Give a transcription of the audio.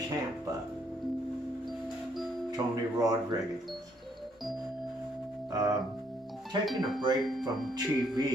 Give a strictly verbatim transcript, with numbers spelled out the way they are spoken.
Tampa, Tony Rodriguez. Um, taking a break from T V.